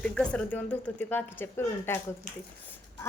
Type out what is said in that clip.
ते घसर देऊन धुत होती, बाकीच्या पिळून टाकत होते.